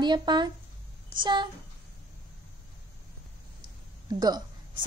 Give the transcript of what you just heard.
या 5 4। ग।